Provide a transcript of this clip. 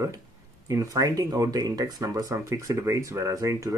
In finding out the index number, some fixed weights were assigned to the